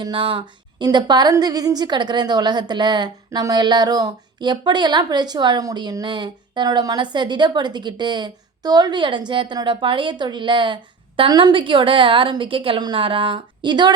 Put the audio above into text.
இந்த பறந்து விரிஞ்சு கிடக்கிற இந்த உலகத்தில் நம்ம எல்லாரும் எப்படியெல்லாம் பிழைச்சி வாழ முடியும்னு தன்னோட மனசை திடப்படுத்திக்கிட்டு தோல்வி அடைஞ்ச தன்னோட பழைய தொழிலை தன்னம்பிக்கையோட ஆரம்பிக்க கிளம்புனாராம். இதோட.